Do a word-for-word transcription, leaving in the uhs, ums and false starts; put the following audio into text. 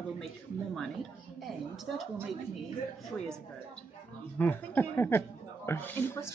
Will make more money, and that will make me free as a bird. Thank you. Any questions?